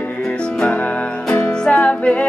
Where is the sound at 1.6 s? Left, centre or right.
Centre.